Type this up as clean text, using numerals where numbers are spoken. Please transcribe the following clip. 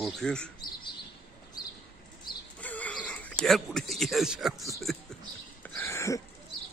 Korkuyor. Gel buraya gel şansı.